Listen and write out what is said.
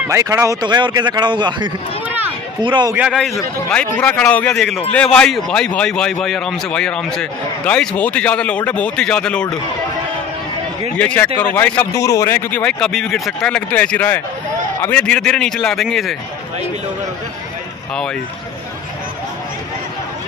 भाई खड़ा हो तो गए, और कैसे खड़ा होगा? पूरा हो गया गाइस, भाई पूरा खड़ा हो गया, देख लो। ले भाई भाई भाई भाई भाई आराम से भाई, आराम से। गाइस बहुत ही ज्यादा लोड है, बहुत ही ज्यादा लोड। ये चेक करो भाई, सब दूर हो रहे हैं क्योंकि भाई कभी भी गिर सकता है, लग तो ऐसी रहा है। अभी धीरे धीरे नीचे ला देंगे इसे। हाँ भाई।